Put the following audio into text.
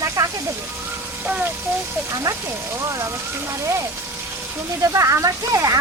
না কাকে দেবে? আমাকে। ও বাবা সোনা রে, তুমি দেবা আমাকে।